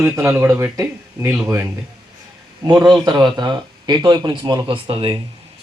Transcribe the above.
విత్తనాన్ని కూడా పెట్టి నీళ్లు పోయండి. 3 రోజుల తర్వాత ఎటువైపు నుంచి మొలకొస్తుంది?